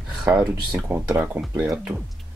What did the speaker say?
Raro de se encontrar completo.